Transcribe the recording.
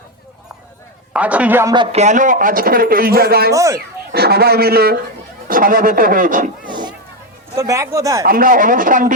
আছি যে আমরা কেন আজকের এই জায়গায় সবাই মিলে সমবেত হয়েছি। তো ব্যাগ কোথায়? আমরা অনুষ্ঠানটি।